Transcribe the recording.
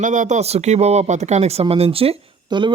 అన్నదాత సుఖీభవ పథకానికి సంబంధించి తొలి